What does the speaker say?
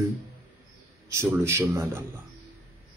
Sur le chemin d'Allah.